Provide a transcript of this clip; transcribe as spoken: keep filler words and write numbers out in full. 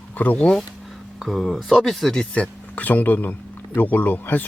그리고 그 서비스 리셋, 그 정도는 요걸로 할 수.